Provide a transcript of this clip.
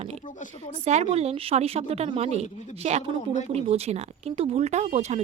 Sir বললেন, sorry শব্দটার মানে সে এখনও পুরোপুরি বোঝে না, কিন্তু ভুলটা বোঝানো।